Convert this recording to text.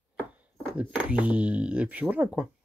Et puis voilà, quoi.